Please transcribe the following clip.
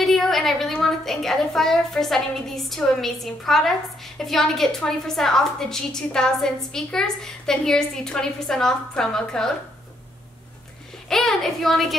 Video, and I really want to thank Edifier for sending me these two amazing products. If you want to get 20% off the G2000 speakers, then here's the 20% off promo code. And if you want to get